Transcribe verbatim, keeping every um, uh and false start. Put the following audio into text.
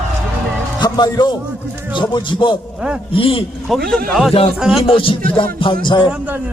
한마디로 서부지법 이 부장, 이모씨 부장판사의.